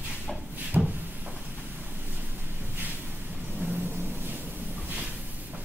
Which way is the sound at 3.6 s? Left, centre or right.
Right.